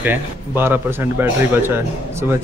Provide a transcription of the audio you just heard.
12% battery बचा है। सुबह।